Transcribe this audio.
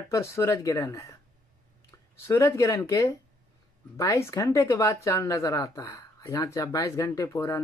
पर सूरज ग्रहण है। सूरज ग्रहण के 22 घंटे के बाद चांद नजर आता है। यहाँ 22 घंटे पूरा।